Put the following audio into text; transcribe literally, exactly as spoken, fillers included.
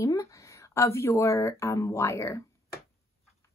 Of your um, wire.